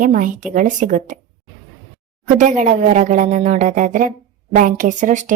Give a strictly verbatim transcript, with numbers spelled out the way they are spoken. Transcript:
ಮಾಹಿತಿಗಳು ಸಿಗುತ್ತೆ. ಹುದ್ದೆಗಳ ವಿವರಗಳನ್ನು ನೋಡೋದಾದ್ರೆ, ಬ್ಯಾಂಕ್ ಹೆಸರು ಸ್ಟೇಟ್.